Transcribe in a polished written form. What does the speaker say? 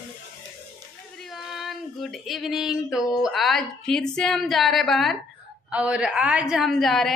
Everyone, good evening. तो आज फिर से हम जा रहे हैं बाहर और आज हम जा रहे।